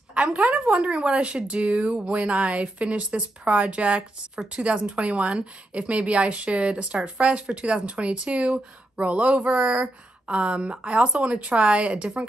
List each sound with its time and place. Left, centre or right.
0.1 s a woman's voice: right
10.2 s speech: right